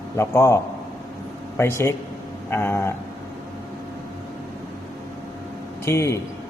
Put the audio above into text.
แล้วก็ ไปเช็ค ที่